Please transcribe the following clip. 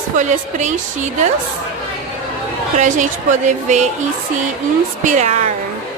Folhas preenchidas pra gente poder ver e se inspirar.